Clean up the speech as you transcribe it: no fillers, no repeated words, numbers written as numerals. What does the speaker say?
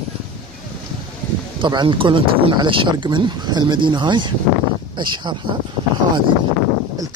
طبعا كولون تكون على الشرق من المدينة هاي، أشهرها هذه.